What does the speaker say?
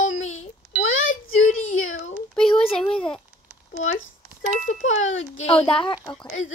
Me. What did I do to you? Wait, who is it? Who is it? Box, that's the part of the game. Oh, that her? Okay.